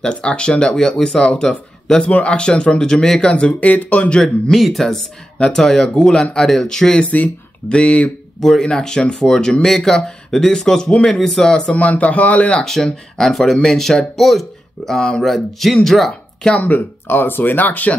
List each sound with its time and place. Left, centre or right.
0.0 s speech: left
4.5 s speech: centre; by 8.1 s left
8.4 s speech: centre
11.7 s speech: left
12.6 s speech: centre
14.9 s speech: centre
15.2 s speech: centre
16.7 s speech: left